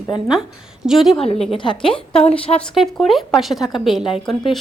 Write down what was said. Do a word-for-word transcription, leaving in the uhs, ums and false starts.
না। যদি ভালো লেগে থাকে তাহলে সাবস্ক্রাইব করে পাশে থাকা bell icon press.